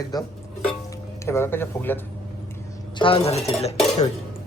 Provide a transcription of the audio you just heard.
एकदम. हे बघा कशा फुगल्यात, छान झाले तिडल्या. ठेव.